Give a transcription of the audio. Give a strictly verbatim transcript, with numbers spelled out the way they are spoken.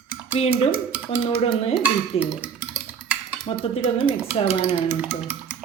വീണ്ടും ഒന്നുകൂടെ ഒന്ന് ബീറ്റ് ചെയ്യുക. മൊത്തത്തിലൊന്ന് മിക്സ് ആവാനാണ് കേട്ടോ.